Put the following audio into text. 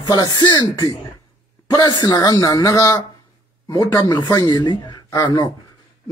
Fala CNT presse naxan na naxa muxu tan mixi fanyi li. Ah non.